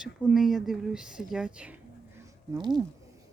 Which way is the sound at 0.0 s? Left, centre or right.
Centre.